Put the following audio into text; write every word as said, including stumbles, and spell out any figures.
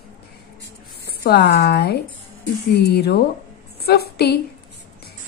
Five zero fifty.